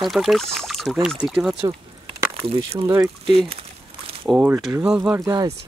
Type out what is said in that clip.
তারপর guys, so guys দেখতে পাচ্ছ খুবই সুন্দর একটি old revolver guys.